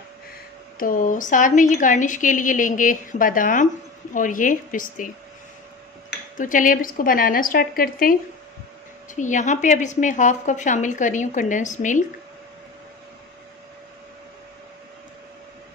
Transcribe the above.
तो साथ में ये गार्निश के लिए लेंगे बादाम और ये पिस्ते। तो चलिए अब इसको बनाना स्टार्ट करते हैं। तो यहाँ पे अब इसमें हाफ कप शामिल कर रही हूँ कंडेंस मिल्क।